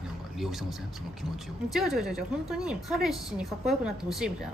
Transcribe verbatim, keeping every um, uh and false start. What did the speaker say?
なんか利用してません？その気持ちを。違う違う違う違う、本当に彼氏にかっこよくなってほしいみたいな。